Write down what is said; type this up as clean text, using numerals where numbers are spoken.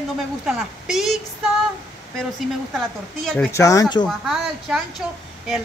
No me gustan las pizzas, pero sí me gusta la tortilla, el pescado, chancho. La cuajada, el chancho, el